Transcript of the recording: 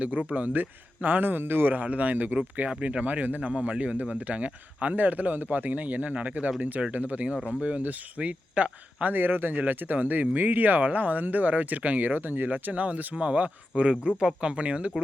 இந்த குரூப்பில் வந்து நானும் வந்து ஒரு ஆள் தான் இந்த குரூப்புக்கு அப்படின்ற மாதிரி வந்து நம்ம மல்லி வந்து வந்துட்டாங்க. அந்த இடத்துல வந்து பார்த்திங்கன்னா என்ன நடக்குது அப்படின்னு சொல்லிட்டு வந்து பார்த்திங்கன்னா ரொம்பவே வந்து ஸ்வீட்டாக அந்த 25 லட்சத்தை வந்து மீடியாவெல்லாம் வந்து வர வச்சுருக்காங்க. 25 லட்சம்னா வந்து சும்மாவா ஒரு group of company வந்து.